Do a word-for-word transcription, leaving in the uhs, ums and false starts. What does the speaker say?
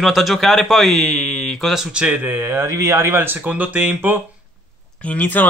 A giocare, poi cosa succede? Arrivi, arriva il secondo tempo, iniziano.